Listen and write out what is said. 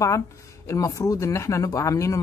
طبعا المفروض ان إحنا نبقى عاملينه.